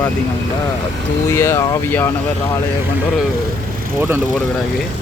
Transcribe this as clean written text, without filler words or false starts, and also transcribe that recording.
பார்த்தீங்கன்னா தூய ஆவியானவர் ஆலயம் கொண்டு ஒரு போர்டு ஒன்று போடுகிறாங்க.